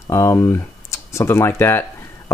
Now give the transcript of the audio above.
Something like that.